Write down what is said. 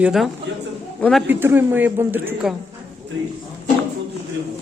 Да? Вона підтримує Бондарчука.